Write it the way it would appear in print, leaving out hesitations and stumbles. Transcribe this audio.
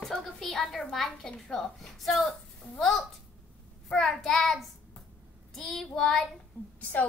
Togepi under mind control. So vote for our dad's D1. So